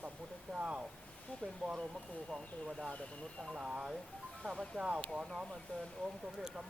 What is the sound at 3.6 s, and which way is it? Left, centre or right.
Speech, right.